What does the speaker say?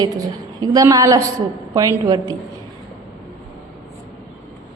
तुझं एकदम आलास तू पॉईंटवरती.